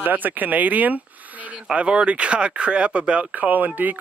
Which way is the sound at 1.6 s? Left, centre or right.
Centre.